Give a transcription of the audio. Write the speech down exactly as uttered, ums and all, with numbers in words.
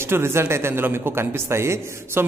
Result అయితే ఇందులో మీకు కనిపిస్తాయి. సో.